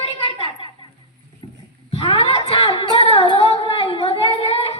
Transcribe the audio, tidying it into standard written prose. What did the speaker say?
करतात. फारच छान. बरं, रोगराई वगैरे?